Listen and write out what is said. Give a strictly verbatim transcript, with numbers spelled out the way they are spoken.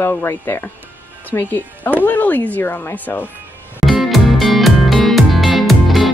Right there to make it a little easier on myself.